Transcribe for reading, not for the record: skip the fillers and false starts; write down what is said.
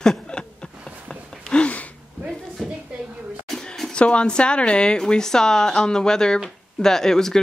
Where's the stick that you were? So on Saturday, we saw on the weather that it was going